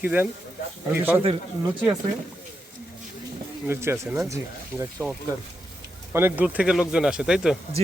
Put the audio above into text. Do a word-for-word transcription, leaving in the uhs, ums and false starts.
কি দেন? আর এর সাথে লুচি আছে। লুচি আছে না? জি। যাক, চমৎকার। অনেক দূর থেকে লোকজন আসে, তাই তো? জি।